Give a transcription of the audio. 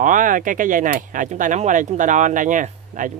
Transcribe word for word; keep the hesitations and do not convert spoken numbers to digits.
Cái cái dây này à, chúng ta nắm qua đây chúng ta đo anh đây nha. Đây.